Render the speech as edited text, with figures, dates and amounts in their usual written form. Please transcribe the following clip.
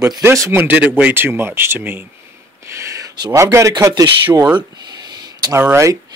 But this one did it way too much to me. So I've got to cut this short. All right.